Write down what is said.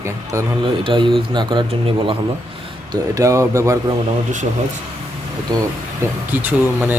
তাহলে হলো এটা ইউজ না করার জন্য বলা হলো। তো এটাও ব্যবহার করা মোটামুটি সহজ। তো কিছু মানে।